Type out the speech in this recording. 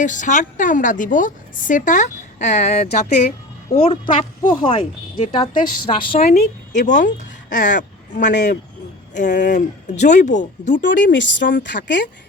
সারটা আমরা দিব সেটা যাতে ওর প্রাপ্য হয়, যেটাতে রাসায়নিক এবং মানে জৈব দুটোরই মিশ্রণ থাকে।